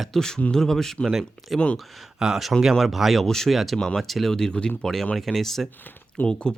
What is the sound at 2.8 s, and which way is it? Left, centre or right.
Speech, centre.